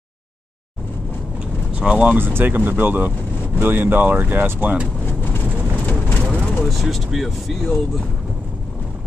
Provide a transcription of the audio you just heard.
So how long does it take them to build a billion-dollar gas plant? Well, this used to be a field.